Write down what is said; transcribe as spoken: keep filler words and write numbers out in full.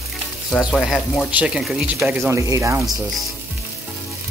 So that's why I had more chicken, 'cause each bag is only eight ounces.